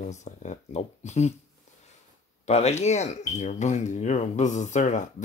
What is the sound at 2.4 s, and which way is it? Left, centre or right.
Speech, left.